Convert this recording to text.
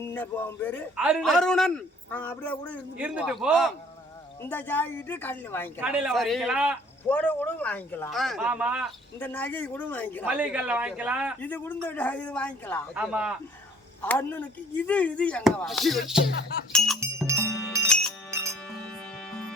என்ன போவோம் பேரு? அருணன். அருணன். அப்படியே கூட இருந்து இருந்துட்டு போ. இந்த ஜாக்கெட்டு கடையில வாங்கிக்கலாம். கடையில வாங்கிக்கலாம். போட கூட வாங்கிக்கலாம். ஆமா. இந்த நகை கூட வாங்கிக்கலாம். மளிகை கடையில வாங்கிக்கலாம். இது கூட இந்த இது வாங்கிக்கலாம். ஆமா. அண்ணனுக்கு இது இது எங்க வாங்க?